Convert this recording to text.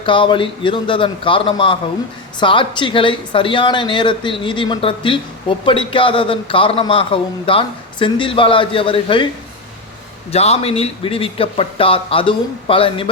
காவலில் இருந்ததன் காரணமாகவும் சாட்சிகளை சரியான நேரத்தில் நீதிமன்றத்தில் ஒப்படைக்காததன் காரணமாகவும் தான் செந்தில் பாலாஜி அவர்கள் ஜாமீனில் விடுவிக்கப்பட்டார். அதுவும் பல.